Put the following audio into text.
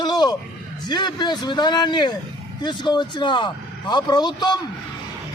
GPS విధానాన్ని తీసుకువచ్చిన ఆ ప్రభుత్వం.